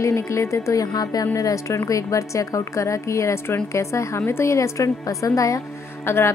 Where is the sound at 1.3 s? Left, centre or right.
Left.